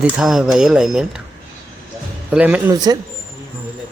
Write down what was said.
થાય ભાઈ એલાઇનમેન્ટનું છે ને.